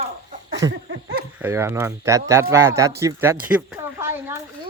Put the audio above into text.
ไปว่านอน จัด จัดว่า จัดคลิป จัดคลิป เซอร์ไพรส์หยังอี